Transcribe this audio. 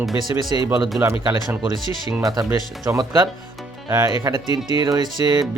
বেছে বেছে এই বলদগুলো আমি কালেকশন করেছি। শিং মাথা বেশ চমৎকার। এখানে তিনটি রয়েছে।